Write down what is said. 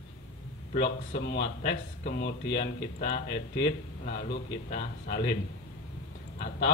Blok semua teks, kemudian kita edit, lalu kita salin. Atau